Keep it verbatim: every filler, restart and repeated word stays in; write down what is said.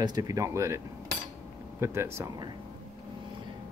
Best if you don't let it. Put that somewhere.